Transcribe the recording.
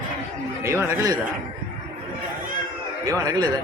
ఏం అడగలేదా? ఏం అడగలేదా?